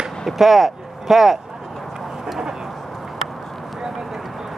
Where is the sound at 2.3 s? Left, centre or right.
Centre.